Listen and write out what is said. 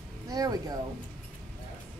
There we go.